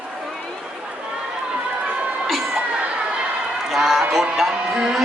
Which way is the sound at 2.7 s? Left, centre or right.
Right.